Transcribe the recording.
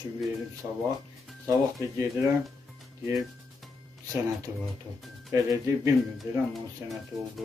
Verim sabah. Sabah da gedirəm, deyir, sənəti var torpaq. Bələdiyyə bilmir, deyirəm, onun sənəti olduğunu.